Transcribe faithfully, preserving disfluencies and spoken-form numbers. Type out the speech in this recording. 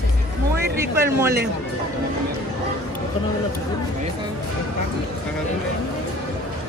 Muy rico el mole.